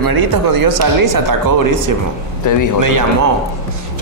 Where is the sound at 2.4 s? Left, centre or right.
Left.